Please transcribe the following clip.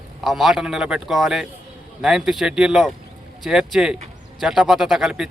ఆ మాటను నిలబెట్టుకోవాలి. 9th షెడ్యూల్లో చేర్చి చట్టబద్ధత కల్పించి.